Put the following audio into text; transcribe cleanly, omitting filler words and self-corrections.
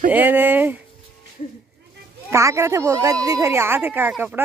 ए रे, का करत हे बोगा दीदी, घर आत हे का कपड़ा?